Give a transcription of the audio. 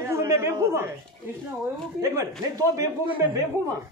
मैं बेवकूफ हाँ। एक मिनट, नहीं, तो बेवकूफ है, मैं बेवकूफ हाँ।